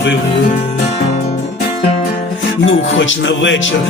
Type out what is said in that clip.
Ну, хоч на вечір.